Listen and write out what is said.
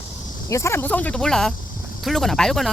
이게 사람 무서운 줄도 몰라. 부르거나 말거나.